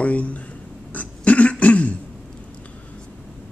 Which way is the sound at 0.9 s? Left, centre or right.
Left.